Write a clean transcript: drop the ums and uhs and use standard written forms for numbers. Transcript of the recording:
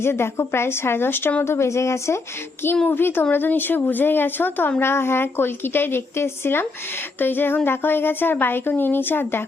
যে দেখো প্রায় 10:30টার মতো বেজে গেছে। কি মুভি তোমরা তো নিশ্চয়ই বুঝে গেছো। তো আমরা হ্যাঁ কল্কিটাই দেখতে এসেছিলাম। তো এই যে এখন দেখা হয়ে গেছে, আর বাইকও নিয়ে নিয়েছি। আর দেখো।